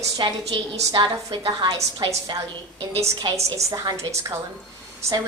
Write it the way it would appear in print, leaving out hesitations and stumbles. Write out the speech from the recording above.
Strategy, you start off with the highest place value. In this case, it's the hundreds column. So